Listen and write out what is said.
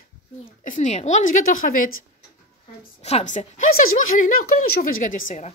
2. 2. وأنا إيش قد أخذت؟ 5. 5. هسه اجمعهن هنا كلهم نشوف إيش قد يصير.